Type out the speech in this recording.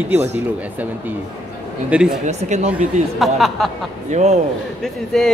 PT was Diluc at 70. The second non-PT is 1. Yo! That's insane!